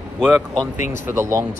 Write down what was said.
Work on things for the long